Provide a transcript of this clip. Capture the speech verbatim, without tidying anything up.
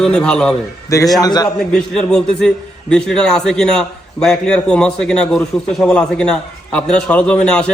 জন্য ভালো হবে। দেখে শুনে আমি তো আপনাকে বিশ লিটার বলতেছি, বিশ লিটার আছে কিনা বা এক লিটার কম হচ্ছে কিনা, গরু সুস্থ সবল আছে কিনা, আপনারা সরজমিনে আসেন।